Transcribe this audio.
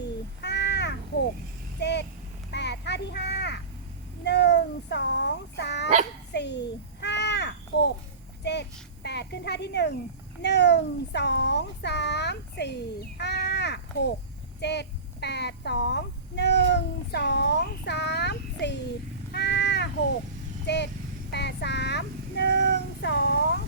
5 6 7 8ท่าที่ห้า หนึ่งสองสามสี่ห้าหกเจ็ดแปดขึ้นท่าที่หนึ่งหนึ่งสองสามสี่ห้าหกเจ็ดแปดสองหนึ่งสองสามสี่ห้าหกเจ็ดแปดสามหนึ่งสอง